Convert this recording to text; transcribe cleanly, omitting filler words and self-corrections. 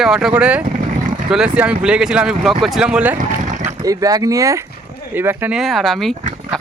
Auto করে চলে এসেছি। আমি ভুলে গেছিলাম আমি ব্লগ করছিলাম বলে। এই ব্যাগ নিয়ে, এই ব্যাগটা নিয়ে আর আমি।